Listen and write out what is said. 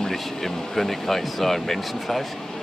Nämlich im Königreichssaal Menschenfleisch.